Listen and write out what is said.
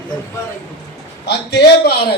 आणि ते 12.